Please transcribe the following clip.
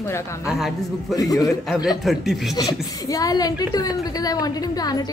Murakami. I had this book for a year. I've read 30 pages. Yeah, I lent it to him because I wanted him to annotate.